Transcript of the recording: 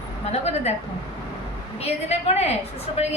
ভালো করে দেখো, বিয়ে দিলে পরে শ্বশুরবাড়ি।